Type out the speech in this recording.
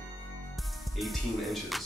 18 inches.